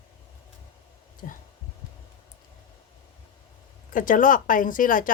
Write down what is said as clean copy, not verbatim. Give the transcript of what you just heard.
จ้ะ ก็จะลอกไปจั่งซี้ล่ะจ้ะ